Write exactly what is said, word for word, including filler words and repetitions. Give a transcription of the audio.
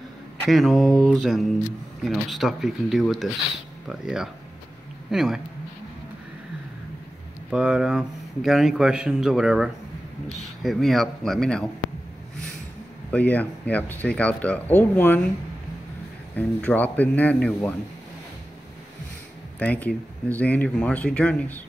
channels and, you know, stuff you can do with this. But yeah. Anyway. But, uh, you got any questions or whatever, just hit me up, let me know. But yeah, you have to take out the old one and drop in that new one. Thank you. This is Andy from R C Journeys.